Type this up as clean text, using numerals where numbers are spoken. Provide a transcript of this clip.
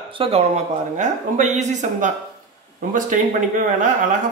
So கவனமாக பாருங்கள். ரொம்ப ஈஸி சம் தான், ரொம்ப ஸ்ட்ரெயின் பண்ணிக்கவே வேணாம். அழகாக.